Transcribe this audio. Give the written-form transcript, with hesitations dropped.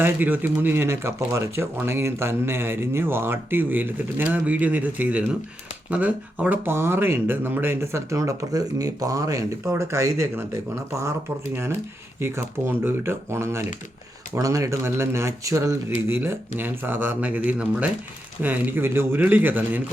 2023 ഞാൻ കപ്പ പറിച്ച് ഉണങ്ങി തന്നെ അരിഞ്ഞ് വാട്ടി വെയിലത്തിട്ട് ഞാൻ ആ വീഡിയോ നേരത്തെ ചെയ്തിരുന്നു. അത് അവിടെ പാറയുണ്ട്, നമ്മുടെ എന്റെ സ്ഥലത്തിനോട് അപ്പുറത്ത് ഇങ്ങനെ പാറയുണ്ട്. ഇപ്പോൾ അവിടെ കൈതയൊക്കെ നട്ടേക്കുവാണ്. ആ പാറപ്പുറത്ത് ഞാൻ ഈ കപ്പ കൊണ്ടുപോയിട്ട് ഉണങ്ങാനിട്ട് നല്ല നാച്ചുറൽ രീതിയിൽ ഞാൻ സാധാരണഗതിയിൽ നമ്മുടെ എനിക്ക് വലിയ ഉരുളിക്കകത്താണ് ഞാൻ.